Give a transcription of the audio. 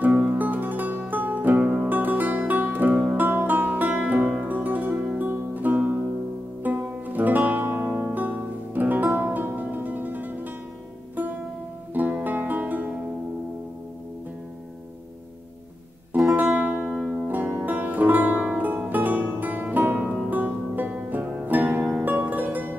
(no speech)